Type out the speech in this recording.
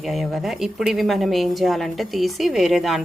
కదా. ఇప్పుడు ఇవి మనం ఏం చేయాలంటే తీసి వేరే దాంట్లో.